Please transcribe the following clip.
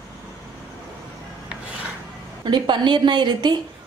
ನೋಡಿ, ಪನ್ನೀರ್ನ ಈ ರೀತಿ